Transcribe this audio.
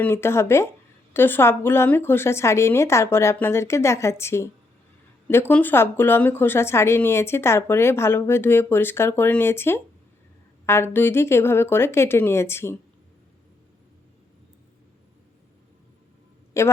নিতে হবে। তো সবগুলো আমি খোসা ছাড়িয়ে নিয়ে তারপরে আপনাদেরকে দেখাচ্ছি। দেখুন, সবগুলো আমি খোসা ছাড়িয়ে নিয়েছি, তারপরে ভালোভাবে ধুয়ে পরিষ্কার করে নিয়েছি আর দুই দিক এভাবে করে কেটে নিয়েছি। এবার